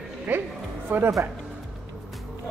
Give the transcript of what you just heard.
Okay, further back.